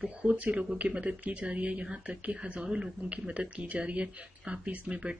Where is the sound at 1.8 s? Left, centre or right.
Right.